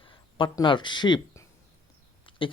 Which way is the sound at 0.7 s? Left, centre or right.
Left.